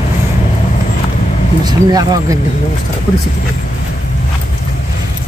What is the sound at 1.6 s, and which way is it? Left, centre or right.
Speech, centre.